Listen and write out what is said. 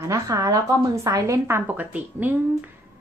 นะคะ แล้วก็มือซ้ายเล่นตามปกติ1